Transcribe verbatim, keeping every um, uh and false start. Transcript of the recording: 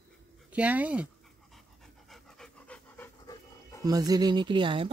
क्या है? मजे लेने के लिए आया।